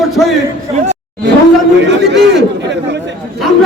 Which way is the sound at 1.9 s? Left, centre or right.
Right.